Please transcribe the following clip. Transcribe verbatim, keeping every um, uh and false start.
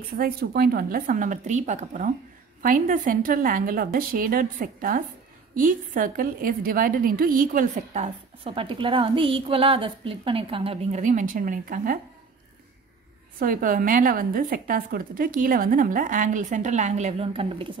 Exercise two point ஒனில் sum number three பார்க்க போகிறோம். Find the central angle of the shaded sectors. Each circle is divided into equal sectors. So பர்டிகுலராக வந்து ஈக்குவலாக அதை split பண்ணியிருக்காங்க அப்படிங்கிறதையும் மென்ஷன் பண்ணியிருக்காங்க. ஸோ இப்போ மேலே வந்து செக்டார்ஸ் கொடுத்துட்டு கீழே வந்து நம்மளை angle, central angle எவ்வளோன்னு கண்டுபிடிக்க.